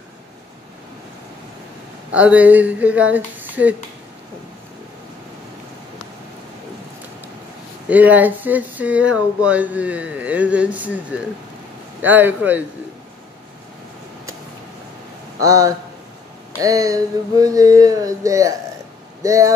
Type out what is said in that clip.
I mean, he got 16 home runs in this season. That's crazy. And the Blue Jays, they